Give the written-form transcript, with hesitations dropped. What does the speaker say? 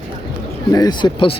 Neyse.